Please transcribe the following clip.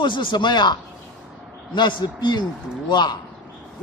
是什么呀？那是病毒啊！